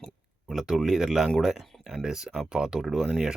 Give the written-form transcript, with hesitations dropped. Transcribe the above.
വെളുത്തുള്ളി ഇതെല്ലാം കൂടെ അതിന്റെ ആ ഭാഗത്തോട്ട് ഇടുക. അതിന് ശേഷം.